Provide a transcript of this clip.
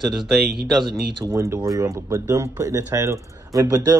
To this day, he doesn't need to win the Royal Rumble, but them putting the title, I mean, but them